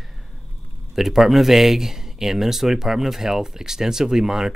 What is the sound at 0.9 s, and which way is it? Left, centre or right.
Speech, centre.